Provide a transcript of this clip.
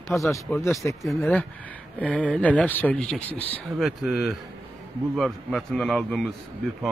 Pazarspor destekleyenlere neler söyleyeceksiniz? Evet, Bulvar maçından aldığımız bir puan.